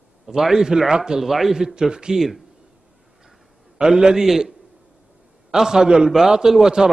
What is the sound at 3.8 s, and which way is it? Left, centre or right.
A man's voice, centre.